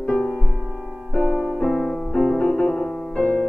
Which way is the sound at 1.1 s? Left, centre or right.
Left.